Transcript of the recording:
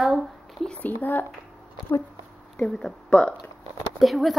Can you see that? What? There was a bug. There was